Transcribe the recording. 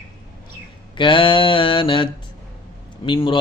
কানাত, মিম র।